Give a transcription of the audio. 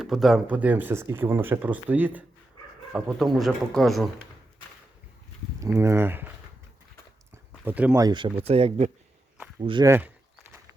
Подивимося, скільки воно ще простоїть, а потім вже покажу. Потримаю ще, бо це якби вже.